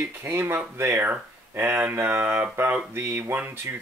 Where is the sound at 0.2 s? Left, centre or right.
Right.